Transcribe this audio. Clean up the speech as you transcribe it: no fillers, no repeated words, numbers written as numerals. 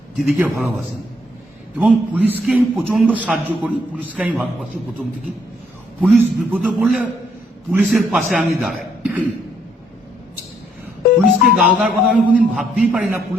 দিদিকে ভালোবাসেন এবং পুলিশকে আমি প্রচণ্ড সাহায্য করি, পুলিশকে আমি ভালোবাসি প্রথম থেকে। পুলিশ বিপদে পড়লে পুলিশের পাশে আমি দাঁড়াই। পুলিশকে গাল দেওয়ার কথা আমি কোনদিন ভাবতেই পারি না।